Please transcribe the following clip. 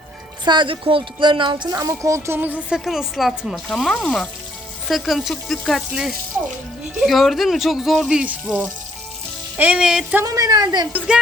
Sadece koltukların altını ama koltuğumuzu sakın ıslatma, tamam mı? Sakın, çok dikkatli. Gördün mü? Çok zor bir iş bu. Evet, tamam herhalde. Rüzgar.